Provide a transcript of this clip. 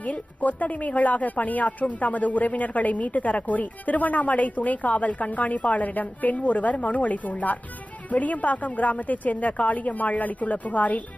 கொத்தடிமைகளாக பணியாற்றும் தமது உறவினர்களை மீட்டு தரக்கோரி திருவண்ணாமலை துணை காவல் கண்காணிப்பாளரிடம் பெண் ஒருவர் மனு அளித்துள்ளார். வெளியம்பாக்கம் கிராமத்தைச் சேர்ந்த காளியம்மாள் அளித்துள்ள புகாரில்